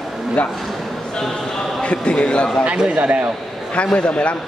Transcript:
Dạ. Tình hình là 20 giờ đều. 20 giờ 15.